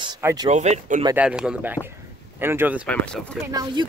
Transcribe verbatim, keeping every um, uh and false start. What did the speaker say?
I drove it when my dad was on the back. And I drove this by myself too. Okay, now you.